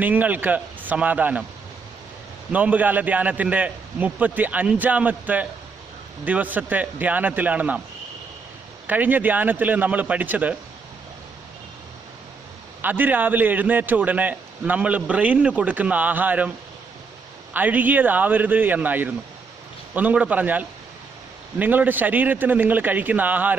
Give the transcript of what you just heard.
നിങ്ങൾക്ക് സമാധാനം. നോമ്പുകാല ധ്യാനത്തിന്റെ 35-ാമത്തെ ദിവസത്തെ ധ്യാനത്തിലാണ് നാം. കഴിഞ്ഞ ധ്യാനത്തിൽ നമ്മൾ പഠിച്ചത്, അതിരാവിലെ എഴുന്നേറ്റ ഉടനെ നമ്മൾ ബ്രെയിനിന് കൊടുക്കുന്ന ആഹാരം അഴുകിയതാവരുത് എന്നായിരുന്നു. ഒന്നും കൂടെ പറഞ്ഞാൽ, നിങ്ങളുടെ ശരീരത്തിന് നിങ്ങൾ കഴിക്കുന്ന ആഹാരം